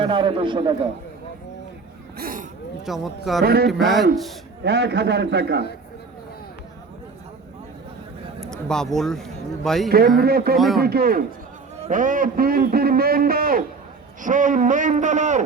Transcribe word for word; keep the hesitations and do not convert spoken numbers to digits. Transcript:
আরো দুইশো টাকা। চমৎকার একটি ম্যাচ। এক হাজার টাকা। বাবুল ভাই কেন্দ্রীয় কমিটিকে এই বিএনপির মেইন দল, সেই মেইন দলের।